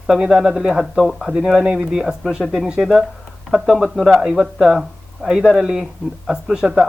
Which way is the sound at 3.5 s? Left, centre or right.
Centre.